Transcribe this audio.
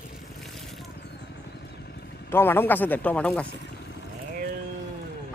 টমাটম গাছে দেখ, টমাটম গাছে।